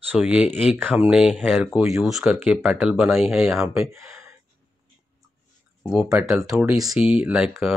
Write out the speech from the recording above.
सो ये एक हमने हेयर को यूज़ करके पेटल बनाई है यहाँ पे। वो पेटल थोड़ी सी लाइक।